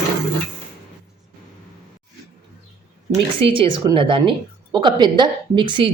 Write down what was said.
Mixie చేసుకున్న దాన్ని ఒక పెద్ద మిక్సీ.